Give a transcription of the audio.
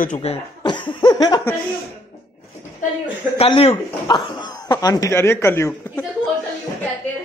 हो चुके हैं। कलयुग। आंटी कह रही है कलयुग। इसे घोर कलयुग कहते हैं।